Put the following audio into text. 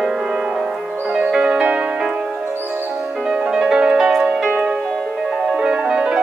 (no speech)